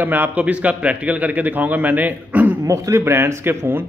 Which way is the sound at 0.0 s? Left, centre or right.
Right.